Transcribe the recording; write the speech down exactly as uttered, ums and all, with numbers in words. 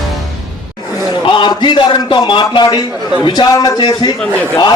ఆ అర్జీదారునితో మాట్లాడి విచారణ చేసి ఆ.